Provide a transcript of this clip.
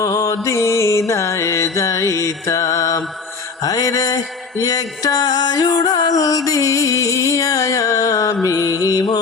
মদিনায় যাইতাম। হায়রে একটা উড়াল দিয়া আমি।